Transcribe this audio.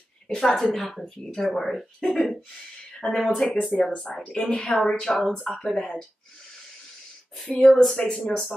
If that didn't happen for you, don't worry. And then we'll take this the other side. Inhale, reach your arms up overhead. Feel the space in your spine.